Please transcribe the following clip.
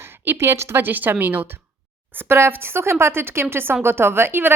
I piecz 20 minut. Sprawdź suchym patyczkiem, czy są gotowe i w